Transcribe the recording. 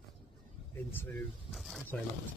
into the container.